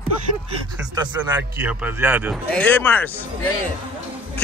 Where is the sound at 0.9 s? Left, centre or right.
Centre.